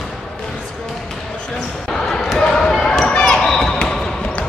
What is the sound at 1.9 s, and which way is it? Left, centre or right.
Basketball bounce, centre.